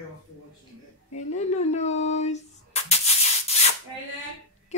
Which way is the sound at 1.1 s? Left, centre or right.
Centre.